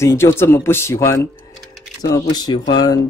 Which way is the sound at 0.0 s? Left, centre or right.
Left.